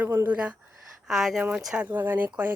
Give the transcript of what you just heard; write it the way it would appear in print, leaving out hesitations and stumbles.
বন্ধুরা, আজ আমার ছাদ বাগানে কয়েক।